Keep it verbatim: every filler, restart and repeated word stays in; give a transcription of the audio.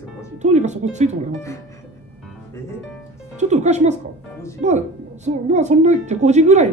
どうにかそこついてもらえます？えちょっと浮かしますか？まあ、そ、まあ、そんな、じゃあごじぐらい。